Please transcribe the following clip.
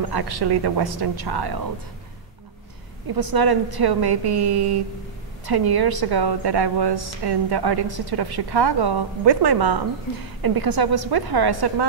Actually the Western child. It was not until maybe 10 years ago that I was in the Art Institute of Chicago with my mom, and because I was with her, I said, "Mom,